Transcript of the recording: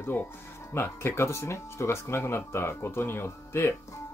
ど、まあ結果としてね、人が少なくなったことによって、